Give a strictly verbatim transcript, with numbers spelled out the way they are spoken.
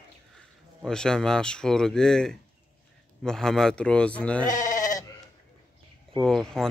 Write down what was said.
O'sha mashhurbek Muhammad Ro'zni.